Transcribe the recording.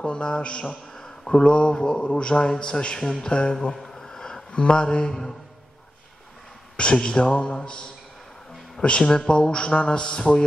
Nasza, Królowo Różańca Świętego, Maryjo, przyjdź do nas. Prosimy, połóż na nas swoje